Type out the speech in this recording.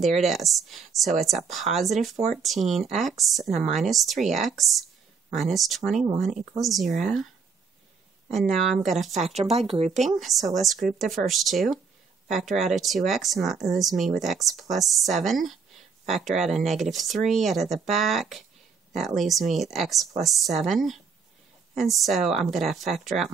There it is. So it's a positive 14x and a minus 3x minus 21 equals 0. And now I'm going to factor by grouping. So let's group the first two. Factor out a 2x, and that leaves me with x plus 7. Factor out a negative 3 out of the back. That leaves me with x plus 7. And so I'm going to factor out